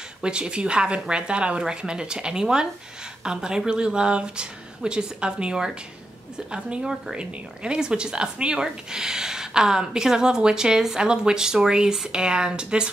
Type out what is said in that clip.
Which if you haven't read that, I would recommend it to anyone. But I really loved Witches of New York. Is it of New York or in New York? I think it's Witches of New York. Because I love witches. I love witch stories, and this